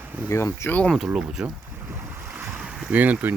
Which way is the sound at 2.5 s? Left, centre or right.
Centre.